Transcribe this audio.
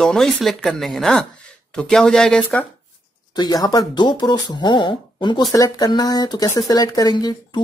दोनों ही सिलेक्ट करने हैं ना, तो क्या हो जाएगा इसका, तो यहां पर दो पुरुष हों उनको सिलेक्ट करना है, तो कैसे सिलेक्ट करेंगे?